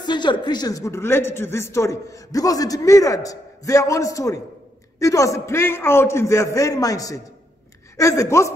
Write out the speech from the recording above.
Century Christians could relate to this story because it mirrored their own story. It was playing out in their very mindset. As the gospel